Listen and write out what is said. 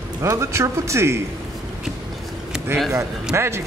Another triple T. They got the magic.